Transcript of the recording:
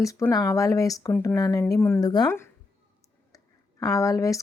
Spoon ఆవాలు వేసుకుంటున్నానండి. ముందుగా ఆవాలు.